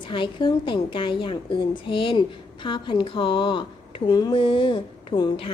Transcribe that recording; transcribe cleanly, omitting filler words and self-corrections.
ใช้เครื่องแต่งกายอย่างอื่นเช่น ผ้าพันคอ ถุงมือ ถุงเท้า